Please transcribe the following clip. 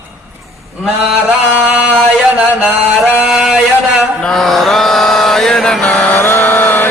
Narayana Narayana Narayana Narayana.